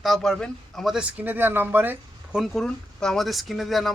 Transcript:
তাও পারবেন। আমাদের স্ক্রিনে দেওয়া নাম্বারে ফোন করুন বা আমাদের স্ক্রিনে দেওয়া।